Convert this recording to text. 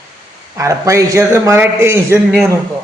अरे पैशाचं मला टेन्शन घेऊ नको.